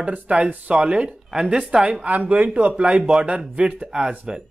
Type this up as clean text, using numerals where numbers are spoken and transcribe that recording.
Border style solid, and this time I'm going to apply border width as well.